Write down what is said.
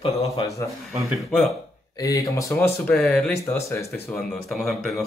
Paloma falsa. Bueno, en fin. Bueno, y como somos súper listos, estoy sudando, estamos en pleno.